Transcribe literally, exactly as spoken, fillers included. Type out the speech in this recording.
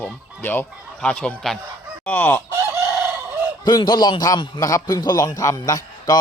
ผมเดี๋ยวพาชมกัน ก็ เพิ่งทดลองทำนะครับเพิ่งทดลองทำนะก็